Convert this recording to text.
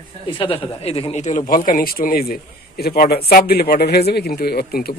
এই সাদা সাদা, এই দেখেন, এটা হলো ভলকানিক স্টোন। এই যে এটা পাউডার, চাপ দিলে পাউডার হয়ে যাবে, কিন্তু অত্যন্ত।